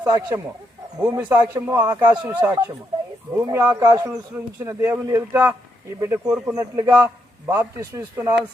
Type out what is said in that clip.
సాక్ష్యము, భూమి సాక్ష్యము, ఆకాశం సాక్ష్యము. భూమి ఆకాశం సృజించిన దేవుని ఎదుట ఈ బిడ్డ కోరుకున్నట్లుగా బాప్తిస్మ ఇస్తున్నాను.